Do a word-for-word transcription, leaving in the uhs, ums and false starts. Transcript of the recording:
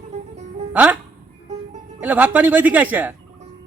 হ্যাঁ, এলে ভাত পানি কই থেকে আসে?